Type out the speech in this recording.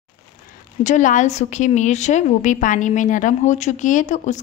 जो लाल सूखी मिर्च है वो भी पानी में नरम हो चुकी है, तो उस।